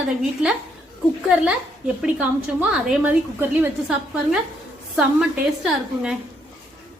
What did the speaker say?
அதை வீட்டில் குக்கரில் எப்படி காமிச்சோமோ அதே மாதிரி குக்கர்லேயும் வச்சு சாப்பிட்டு பாருங்க, செம்ம டேஸ்ட்டாக இருக்குங்க.